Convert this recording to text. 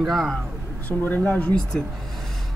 Sondo renga juste.